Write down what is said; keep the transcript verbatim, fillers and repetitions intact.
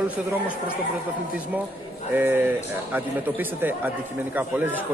Ο δρόμος προς τον πρωταθλητισμό. Ε, αντιμετωπίσατε αντικειμενικά πολλές δυσκολίες.